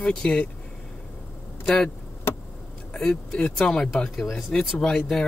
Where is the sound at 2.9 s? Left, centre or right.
Centre.